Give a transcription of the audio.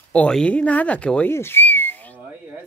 Hoy nada, que hoy es. No, hoy.